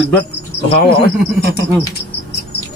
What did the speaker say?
Brad. Kasawa.